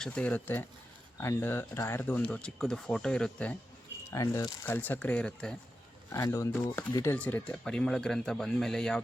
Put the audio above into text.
ಅಕ್ಷತೆ ಇರುತ್ತೆ ಆ್ಯಂಡ್ ರಾಯರದು ಒಂದು ಚಿಕ್ಕದು ಫೋಟೋ ಇರುತ್ತೆ ಆ್ಯಂಡ್ ಕಲ್ಸಕ್ಕರೆ ಇರುತ್ತೆ ಆ್ಯಂಡ್ ಒಂದು ಡೀಟೇಲ್ಸ್ ಇರುತ್ತೆ. ಪರಿಮಳ ಗ್ರಂಥ ಬಂದಮೇಲೆ ಯಾವ.